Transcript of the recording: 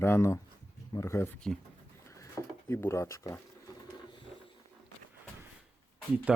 Rano marchewki i buraczka. I